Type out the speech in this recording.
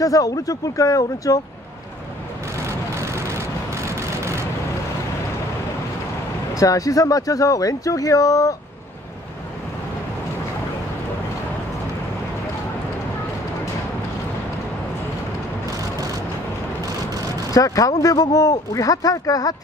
맞춰서 오른쪽 볼까요? 오른쪽. 자, 시선 맞춰서 왼쪽이요. 자, 가운데 보고 우리 하트 할까요? 하트.